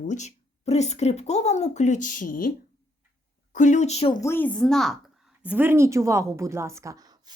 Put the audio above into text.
При скрипковому ключі ключовий знак. Зверніть увагу, будь ласка.